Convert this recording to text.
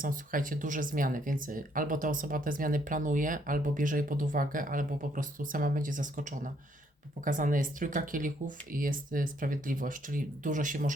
Są, słuchajcie, duże zmiany, więc albo ta osoba te zmiany planuje, albo bierze je pod uwagę, albo po prostu sama będzie zaskoczona. Bo pokazane jest trójka kielichów i jest sprawiedliwość, czyli dużo się może